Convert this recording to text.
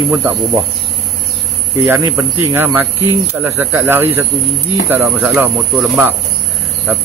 Pun tak berubah. Okay, yang ni penting ha. Marking kalau setakat lari satu gigi tak ada masalah, motor lembab. Tapi